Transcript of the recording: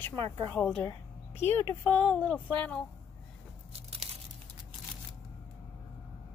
Marker holder. Beautiful little flannel.